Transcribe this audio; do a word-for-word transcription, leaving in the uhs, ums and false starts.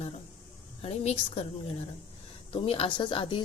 आहोत आणि मिक्स करून घेणार आहोत. तुम्ही असंच आधी.